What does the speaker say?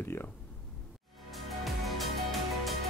Video.